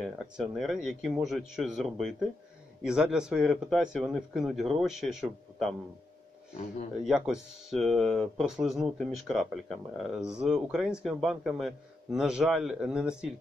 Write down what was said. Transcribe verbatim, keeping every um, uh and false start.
Акціонери, які можуть щось зробити, і задля своєї репутації вони вкинуть гроші, щоб там Мгм. Якось е, прослизнути між крапельками. З українськими банками, на жаль, не настільки.